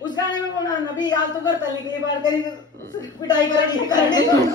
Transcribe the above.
उस गाने में बोला, नबी आज तो घर तै निकली बाहर, तेरी पिटाई करनी है, करनी।